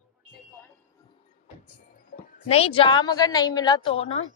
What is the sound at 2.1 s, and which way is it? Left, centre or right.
Music, left.